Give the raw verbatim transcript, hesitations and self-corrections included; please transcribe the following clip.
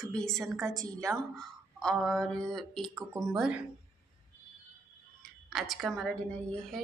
बेसन का चीला और एक कुकुम्बर। आज का हमारा डिनर ये है।